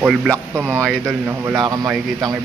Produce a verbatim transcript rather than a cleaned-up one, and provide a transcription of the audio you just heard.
All black to mga idol, no? Wala kang makikita.